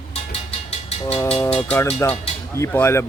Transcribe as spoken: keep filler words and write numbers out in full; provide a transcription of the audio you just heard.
ആ, കാണുന്ന ഈ പാലം.